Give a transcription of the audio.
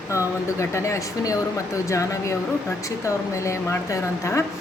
ಒಂದು ಘಟನೆ. ಅಶ್ವಿನಿ ಅವರು ಮತ್ತು ಜಾಹ್ನವಿ ಅವರು ರಕ್ಷಿತಾ ಅವ್ರ ಮೇಲೆ ಮಾಡ್ತಾ ಇರೋಂತಹ.